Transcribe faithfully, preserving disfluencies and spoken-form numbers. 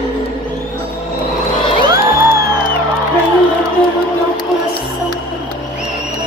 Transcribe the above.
Prende pelo teu coração.